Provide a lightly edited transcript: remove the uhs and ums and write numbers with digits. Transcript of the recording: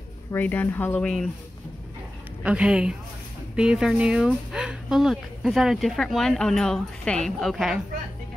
Rae Dunn Halloween. Okay, these are new. Oh look, is that a different one? Oh no, same, okay.